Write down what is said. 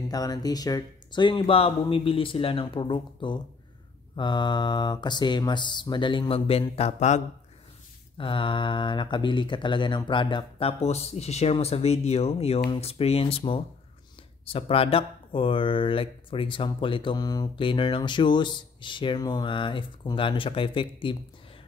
Ka ng t-shirt. So yung iba, bumibili sila ng produkto kasi mas madaling magbenta pag nakabili ka talaga ng product. Tapos, i-share mo sa video yung experience mo sa product or like for example itong cleaner ng shoes, share mo nga if kung gaano siya ka-effective.